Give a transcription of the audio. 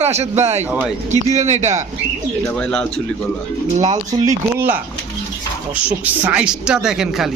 রাশেদ ভাই, হ্যাঁ ভাই। কি দিলেন এটা? এটা ভাই লাল চুল্লি গোল্লা। লাল চুল্লি গোল্লা। দর্শক, সাইজটা দেখেন খালি।